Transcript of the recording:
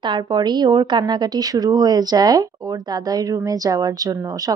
তারপরেই ওর কান্নাকাটি শুরু হয়ে যায় ওর দাদাই রুমে যাওয়ার জন্য।